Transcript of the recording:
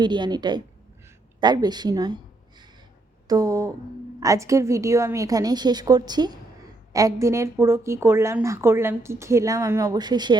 বিরিয়ানিটাই, তার বেশি নয়। তো আজকের ভিডিও আমি এখানেই শেষ করছি। একদিনের পুরো কি করলাম না করলাম, কি খেলাম আমি অবশ্যই শেয়ার।